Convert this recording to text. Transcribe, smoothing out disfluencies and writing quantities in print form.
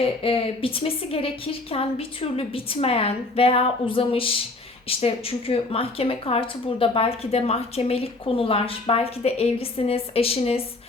Bitmesi gerekirken bir türlü bitmeyen veya uzamış, işte çünkü mahkeme kartı burada, belki de mahkemelik konular, belki de evlisiniz, eşiniz.